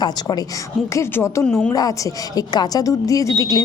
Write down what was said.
কাজ করে। মুখের যত নোংরা আছে এই কাঁচা দুধ দিয়ে যদি ক্লিনজ।